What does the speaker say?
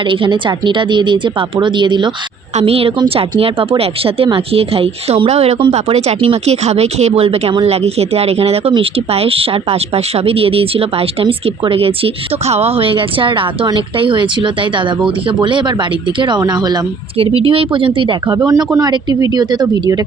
আর এখানে চাটনিটা দিয়ে দিয়েছে, পাঁপড়ও দিয়ে দিল। আমি এরকম চাটনি আর পাঁপড় একসাথে মাখিয়ে খাই, তোমরাও এরকম পাঁপড়ে চাটনি মাখিয়ে খাবে, খেয়ে বলবে কেমন লাগে খেতে। আর এখানে দেখো মিষ্টি পায়েস আর পাশ পাশ সবই দিয়ে দিয়েছিল, পায়েসটা আমি স্কিপ করে গেছি। তো খাওয়া হয়ে গেছে আর রাতও অনেকটাই হয়েছিল, তাই দাদা বৌদিকে বলে এবার বাড়ির দিকে রওনা হলাম। আজকের ভিডিও এই পর্যন্তই, দেখা হবে অন্য কোনো আরেকটি ভিডিওতে। তো ভিডিওটা।